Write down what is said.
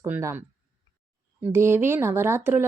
కుందాం. దేవీ నవరాత్రుల.